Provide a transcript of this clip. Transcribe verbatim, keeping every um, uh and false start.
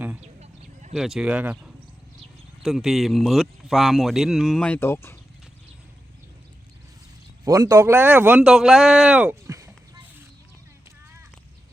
เลือเชื้อครับ ตึงที่มืดฟ้ามัวดินไม่ตก ฝนตกแล้ว ฝนตกแล้ว